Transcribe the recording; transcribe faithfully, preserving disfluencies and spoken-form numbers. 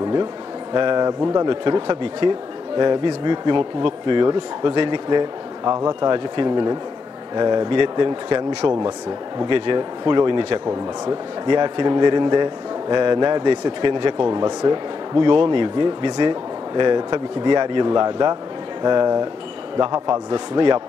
Bulunuyor. Bundan ötürü tabii ki biz büyük bir mutluluk duyuyoruz. Özellikle Ahlat Ağacı filminin biletlerin tükenmiş olması, bu gece full oynayacak olması, diğer filmlerin de neredeyse tükenecek olması, bu yoğun ilgi bizi tabii ki diğer yıllarda daha fazlasını yapmaya